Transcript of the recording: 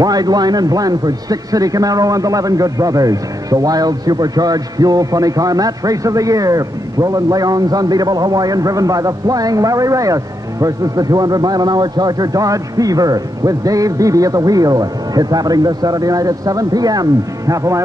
Wide Line and Blandford, Stick City Camaro and the Levengood Brothers. The wild supercharged fuel funny car match race of the year. Roland Leong's unbeatable Hawaiian driven by the flying Larry Reyes versus the 200-mile-an-hour Charger Dodge Fever with Dave Beebe at the wheel. It's happening this Saturday night at 7 p.m. Half a mile.